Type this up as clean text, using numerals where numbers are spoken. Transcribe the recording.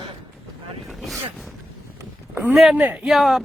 Ne, ne, ïa.